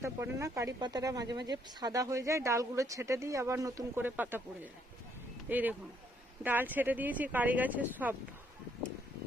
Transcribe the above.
পড়ে না, কারি পাতাটা মাঝে মাঝে সাদা হয়ে যায়, ডালগুলো ছেটে দিই, আবার নতুন করে পাতা পড়ে যায়। এই দেখুন ডাল ছেটে দিয়েছি কারি গাছের সব।